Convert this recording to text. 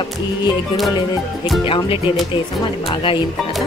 ఈ egg role ఏదైతే omelette ఏదైతే వేసామో అది బాగా అయిన తర్వాత.